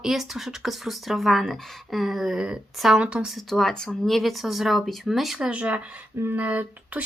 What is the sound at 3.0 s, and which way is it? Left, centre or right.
Speech, right.